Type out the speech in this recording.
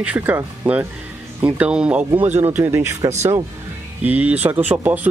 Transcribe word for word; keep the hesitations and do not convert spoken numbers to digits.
Identificar, né? Então, algumas eu não tenho identificação, e só que eu só posso